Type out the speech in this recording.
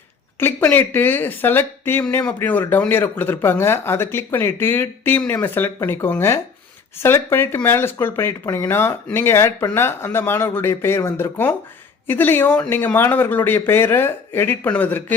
Click பண்ணிவிட்டு select team name அப்படின்னு ஒரு டவுன் ஏரோ கொடுத்துருப்பாங்க. அதை கிளிக் பண்ணிவிட்டு டீம் நேமை செலக்ட் பண்ணிக்கோங்க. செலக்ட் பண்ணிவிட்டு மேலே ஸ்க்ரோல் பண்ணிட்டு போனீங்கன்னா நீங்கள் ஆட் பண்ண அந்த மாணவர்களுடைய பெயர் வந்திருக்கும். இதுலேயும் நீங்கள் மாணவர்களுடைய பெயரை எடிட் பண்ணுவதற்கு.